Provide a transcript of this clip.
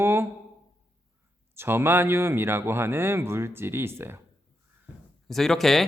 저마늄이라고 하는 물질이 있어요. 그래서 이렇게